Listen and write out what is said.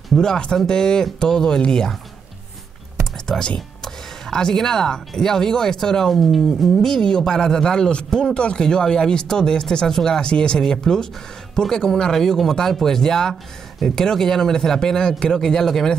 Dura bastante todo el día. Esto así. Así que nada, ya os digo, esto era un vídeo para tratar los puntos que yo había visto de este Samsung Galaxy S10 Plus, porque como una review como tal, pues ya creo que ya no merece la pena, creo que ya lo que merece